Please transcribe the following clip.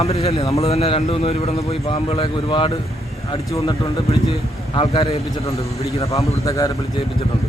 പാമ്പിന്റെ ശല്യം നമ്മൾ തന്നെ 2-3 പേര് ഇവിടെ നിന്ന് പോയി പാമ്പുകളെയൊക്കെ ഒരുപാട് അടിച്ചു കൊന്നിട്ടുണ്ട്, പിടിച്ച് ആൾക്കാരെ ഏൽപ്പിച്ചിട്ടുണ്ട്, പിടിക്കുന്ന പാമ്പ് പിടുത്തക്കാരെ പിടിച്ച് ഏൽപ്പിച്ചിട്ടുണ്ട്.